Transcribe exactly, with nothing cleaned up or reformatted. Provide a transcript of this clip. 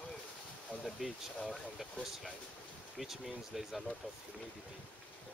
On the beach or on the coastline, which means there is a lot of humidity.